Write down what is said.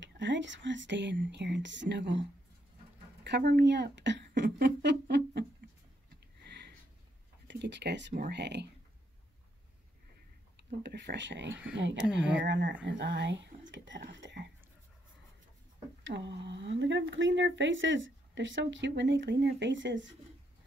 I just want to stay in here and snuggle. Cover me up. To get you guys some more hay. A little bit of fresh hay. Yeah, you got hair under his eye. Let's get that off there. Oh, look at them clean their faces. They're so cute when they clean their faces.